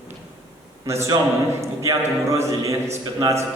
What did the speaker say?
На цьому, у п'ятому розділі з 15.